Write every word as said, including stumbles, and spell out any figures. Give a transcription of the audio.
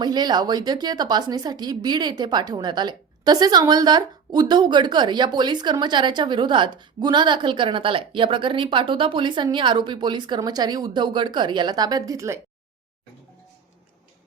महिलेला वैद्यकीय तपासणीसाठी बीड येथे पाठवण्यात आले. तसेच अंमलदार उद्धव गडकर या पोलीस कर्मचाऱ्याच्या विरोधात गुन्हा दाखल करण्यात आलाय. या प्रकरणी पाटोदा पोलिसांनी आरोपी पोलीस कर्मचारी उद्धव गडकर याला ताब्यात घेतलंय.